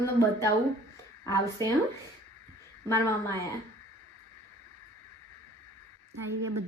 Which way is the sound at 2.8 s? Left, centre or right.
Centre.